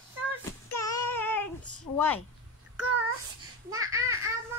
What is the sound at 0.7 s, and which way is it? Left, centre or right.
Child singing, centre.